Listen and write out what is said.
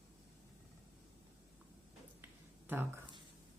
Так.